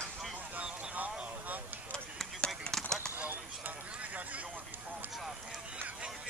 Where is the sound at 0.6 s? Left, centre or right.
Right.